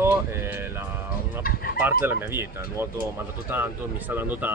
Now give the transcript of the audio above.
È una parte della mia vita, il nuoto mi ha dato tanto, mi sta dando tanto.